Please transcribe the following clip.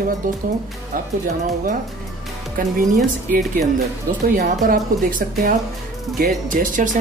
बाद दोस्तों आपको जाना होगा कन्वीनियंस एड के अंदर। दोस्तों यहाँ पर आपको देख सकते हैं आप जेस्चर्स।